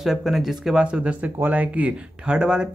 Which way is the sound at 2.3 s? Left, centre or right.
Centre.